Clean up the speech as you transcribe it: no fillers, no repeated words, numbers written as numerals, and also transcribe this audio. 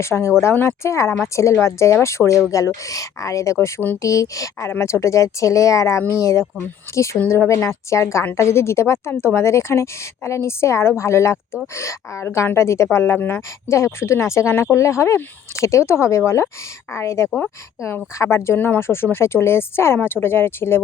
সঙ্গে ওরাও নাচছে, আর আমার ছেলে লজ্জায় আবার সরেও গেল। আর এ দেখো শুনটি আর আমার ছোটো জায়ের ছেলে আর আমি এরকম কী সুন্দরভাবে নাচছি। আর গানটা যদি দিতে পারতাম তোমাদের এখানে তাহলে নিশ্চয়ই আরও ভালো লাগতো, আর গানটা দিতে পারলাম না। যাই হোক, শুধু নাচে গানা করলে হবে, খেতেও তো হবে বলো। আর এই দেখো খাবার জন্য আমার শ্বশুরমশাই চলে এসেছে, আর আমার ছোটো জায়ের ছেলে।